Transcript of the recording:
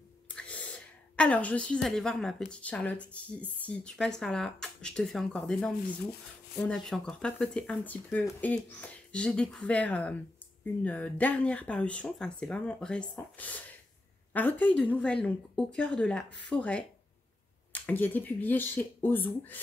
Alors, je suis allée voir ma petite Charlotte qui, si tu passes par là, je te fais encore d'énormes bisous. On a pu encore papoter un petit peu et j'ai découvert une dernière parution, enfin c'est vraiment récent, un recueil de nouvelles, donc Au cœur de la forêt, qui a été publié chez Ozu.